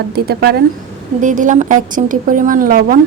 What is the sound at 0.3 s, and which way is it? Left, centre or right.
A woman's voice, right.